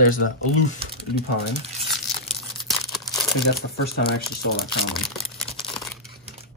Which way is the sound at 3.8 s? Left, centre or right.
Left.